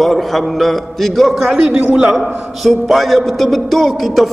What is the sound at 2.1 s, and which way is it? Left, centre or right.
Mantra, centre.